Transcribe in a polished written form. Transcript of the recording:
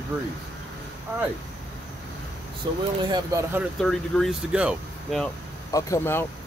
Degrees. All right. So we only have about 130 degrees to go. Now, I'll come out.